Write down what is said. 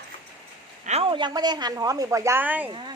เอ้ายังไม่ได้หั่นหอมอีกบ่ยาย